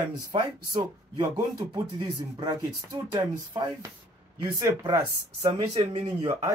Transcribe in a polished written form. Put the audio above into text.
Times 5. So you are going to put this in brackets. 2 times 5, you say plus. Summation meaning you are